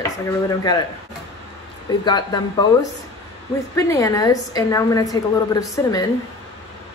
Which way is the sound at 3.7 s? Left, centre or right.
Centre.